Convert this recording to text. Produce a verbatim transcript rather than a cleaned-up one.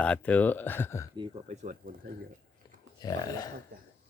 าธุ ดีกว่าไปสวดมนต์ตั้งเยอะ ใช่ เข้าใจ